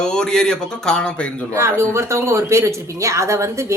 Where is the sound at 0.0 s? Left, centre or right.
Centre.